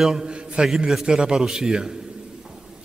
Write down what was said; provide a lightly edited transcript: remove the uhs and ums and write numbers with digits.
Θα γίνει Δευτέρα παρουσία.